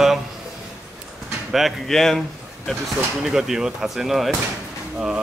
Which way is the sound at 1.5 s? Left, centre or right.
Centre.